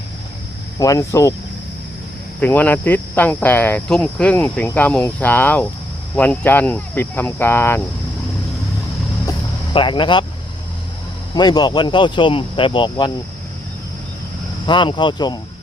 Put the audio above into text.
วันศุกร์ ถึงวันอาทิตย์ตั้งแต่ทุ่มครึ่งถึง9โมงเช้า วันจันทร์ปิดทำการ แปลกนะครับ ไม่บอกวันเข้าชม แต่บอกวัน ห้ามเข้าชม